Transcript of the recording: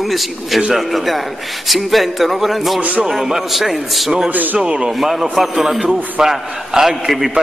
Come si cucina in Italia, si inventano pranzi che non hanno senso. Non solo, ma hanno fatto una truffa anche, mi pare.